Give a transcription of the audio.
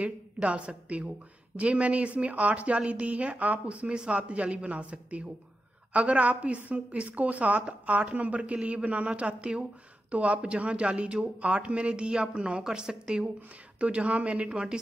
डाल सकते हो। ये मैंने इसमें 8 जाली दी है, आप उसमें 7 जाली बना सकते हो। अगर आप इसको 7-8 नंबर के लिए बनाना चाहते हो तो आप जहाँ जाली जो 8 मैंने दी आप 9 कर सकते हो। तो जहाँ मैंने 20।